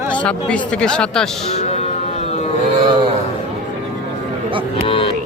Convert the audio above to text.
26 থেকে 27।